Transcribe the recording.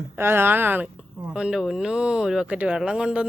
അതാണ്. അവന്റെ ഒന്നോ ഒരു ബക്കറ്റ് വെള്ളം കൊണ്ടുവന്ന്.